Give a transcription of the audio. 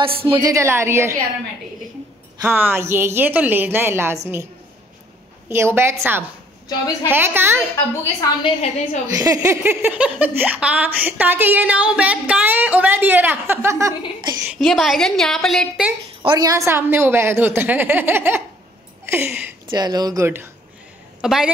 बस मुझे जला रही है। हाँ ये तो लेना है लाजमी। ये उबैद साहब 24 है कहाँ? अब्बू के सामने रहते हैं 24। हाँ, ताकि ये ना हो उबैद कहाँ है, उबैद ये रहा। ये भाईजान यहाँ पर लेटते और यहाँ सामने उबैद होता है। चलो गुड। और भाईजान।